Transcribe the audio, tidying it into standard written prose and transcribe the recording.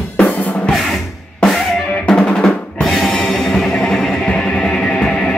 (no speech)